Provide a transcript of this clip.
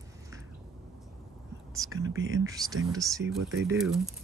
It's going to be interesting to see what they do.